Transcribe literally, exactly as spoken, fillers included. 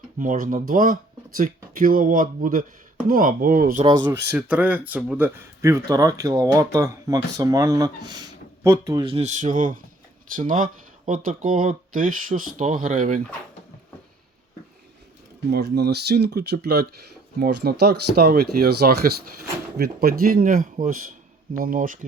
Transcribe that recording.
Можна два, це кіловат буде. Ну або зразу всі три, це буде півтора кіловата максимальна потужність його. Ціна отакого тисяча сто гривень. Можна на стінку чіпляти, можна так ставити, є захист від падіння ось на ножки.